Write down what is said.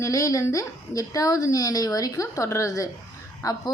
நிலையிலேருந்து எட்டாவது நிலை வரைக்கும் தொடருது. அப்போது.